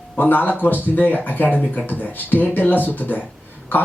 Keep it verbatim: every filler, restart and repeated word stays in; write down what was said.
ಒಂದು ನಾಲ್ಕು ವರ್ಷದಿಂದ ಅಕಾಡೆಮಿ ಕಟ್ಟಿದೆ, ಸ್ಟೇಟ್ ಎಲ್ಲ ಸುತ್ತದೆ.